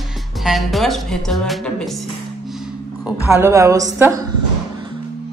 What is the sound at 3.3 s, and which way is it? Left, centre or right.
A woman's voice, centre.